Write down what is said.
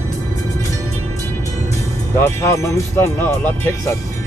ດາວທາວເມືອງຮິວສຕັນເນາະ ລັດເທັກຊັສ.